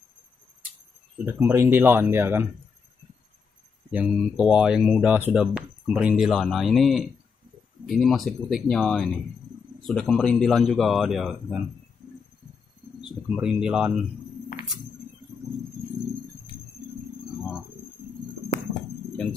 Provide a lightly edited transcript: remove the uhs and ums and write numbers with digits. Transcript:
Sudah kemerindilan dia kan. Yang tua, yang muda sudah kemerindilan. Nah, ini masih putiknya ini. Sudah kemerindilan juga dia kan. Sudah kemerindilan. Nah, yang